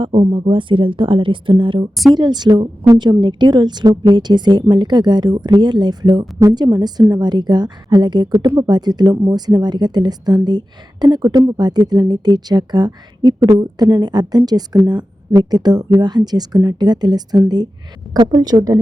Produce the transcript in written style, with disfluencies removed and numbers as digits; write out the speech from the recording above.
ఓ మగువా సీరియల్తో అలరిస్తున్నారు. సీరియల్స్లో కొంచెం నెగిటివ్ రోల్స్లో ప్లే చేసే మల్లిక గారు రియల్ లైఫ్లో మంచి మనసున్న వారిగా, అలాగే కుటుంబ బాధ్యతలు మోసిన వారిగా తెలుస్తోంది. తన కుటుంబ బాధ్యతలన్నీ తీర్చాక ఇప్పుడు తనని అర్థం చేసుకున్న వ్యక్తితో వివాహం చేసుకున్నట్టుగా తెలుస్తుంది. కపుల్ చూడడానికి.